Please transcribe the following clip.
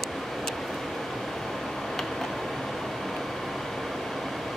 (no speech)